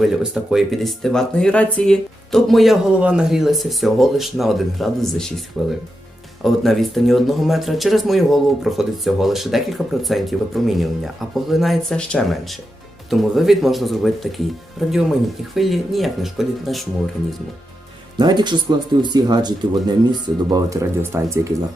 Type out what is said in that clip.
Хвилі ось такої 50-ваттної рації, то б моя голова нагрілася всього лиш на 1 градус за 6 хвилин. А от на відстані 1 метра через мою голову проходить всього лише декілька процентів випромінювання, а поглинається ще менше. Тому вивід можна зробити такий: радіомагнітні хвилі ніяк не шкодять нашому організму. Навіть якщо скласти усі гаджети в одне місце, додати радіостанції, які знаходяться